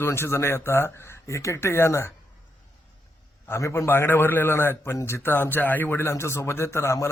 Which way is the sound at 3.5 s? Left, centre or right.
Left.